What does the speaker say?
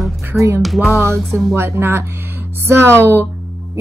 Korean vlogs and whatnot. So,